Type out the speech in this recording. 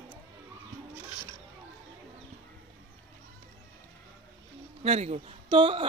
Very good. तो।